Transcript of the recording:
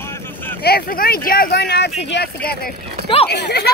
Hey, if we're going to jail, going out to jail together. No!